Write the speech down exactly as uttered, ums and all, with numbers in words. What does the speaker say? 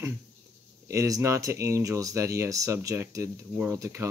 It is not to angels that he has subjected the world to come.